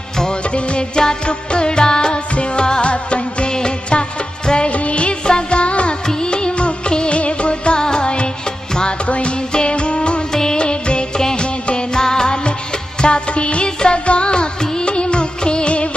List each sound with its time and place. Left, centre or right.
0.7 s music: left
3.5 s music: left
4.6 s music: left
5.2 s music: left
6.0 s music of bollywood: left
7.2 s music: left
10.3 s music: left
10.6 s music: left
13.0 s music: left
14.6 s music of bollywood: left